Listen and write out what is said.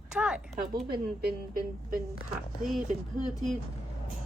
ใช่ ผักบุ้งเป็นผักที่เป็นพืชที่